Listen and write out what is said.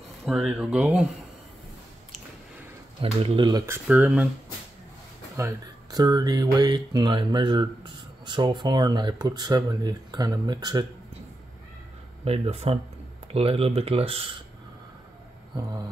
Ready to go. I did a little experiment. I did 30 weight and I measured so far, and I put 70, kind of mix it, made the front a little bit less.